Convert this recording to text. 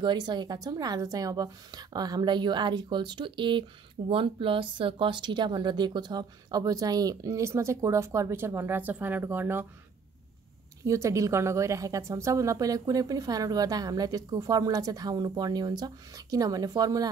गरिसकेका छौँ र आज चाहिँ अब हामीलाई यो r equals to a 1 plus cos theta भनेर दिएको छ। अब चाहिँ यसमा चाहिँ code of curvature भनेर छ फाइन्ड आउट गर्न, यो चाहिँ डिल गर्न गइरहेका छौँ। सबभन्दा पहिला कुनै पनि फाइन्ड आउट गर्दा हामीलाई त्यसको फर्मुला चाहिँ थाहा हुनुपर्ने हुन्छ, किनभने फर्मुला।